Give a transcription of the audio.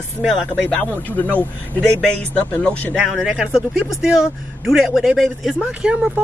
Smell like a baby. I want you to know that they bathed up and lotion down and that kind of stuff. Do people still do that with their babies? Is my camera